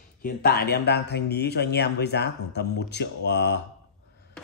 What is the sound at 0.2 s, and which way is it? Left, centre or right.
A man's voice, left.